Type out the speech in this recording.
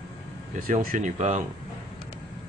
也是用仙女棒。